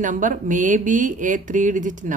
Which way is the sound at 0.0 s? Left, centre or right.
Right.